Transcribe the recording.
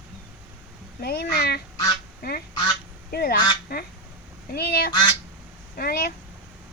ไม่ได้มา ฮะ ดื้อเหรอ ฮะ มานี่เร็ว มาเร็ว